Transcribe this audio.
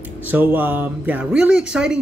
So yeah, really exciting.